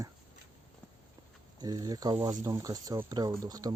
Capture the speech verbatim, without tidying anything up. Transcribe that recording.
І яка у вас думка з цього приводу? Хто